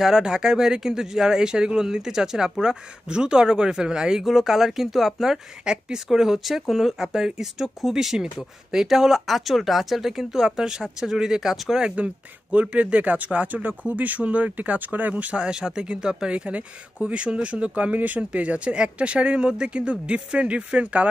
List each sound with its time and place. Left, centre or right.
0.0 s speech: centre
11.8 s speech: right